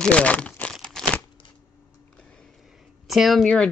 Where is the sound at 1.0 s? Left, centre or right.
Centre.